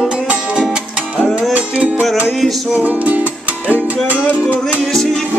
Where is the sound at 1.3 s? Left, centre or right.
Right.